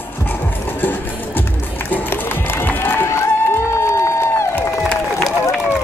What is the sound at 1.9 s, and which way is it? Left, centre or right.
Run, left.